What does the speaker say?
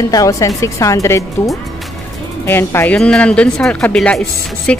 7,602. Ayan pa. Yun na nandun sa kabila is 6.